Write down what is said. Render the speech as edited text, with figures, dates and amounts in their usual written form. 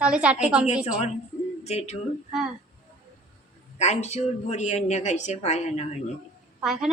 তাহলে চারটে কমপ্লিট। এদিকে তোর জেঠুর হ্যাঁ। কাইমসুর ভরিয়ে এনে খাইছে, পায়খানা হয়নি। পায়খানা।